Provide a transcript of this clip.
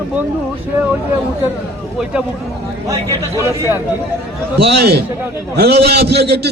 বন্ধু সে ওই যে উটের ওইটা বুকিং বলেছে আর কি। ভাই, হ্যালো ভাই, আপনি একটু।